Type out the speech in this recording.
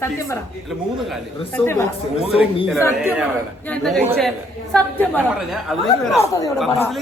സത്യം പറ. അല്ല, മൂന്ന് കാല്. സത്യം പറ. മൂന്ന്. സത്യം പറ. ഞാൻ എന്താ കഴിച്ചേ? സത്യം പറ. അതിലേക്ക് വരാം. ആത്മാർത്ഥതയോടെ പറ.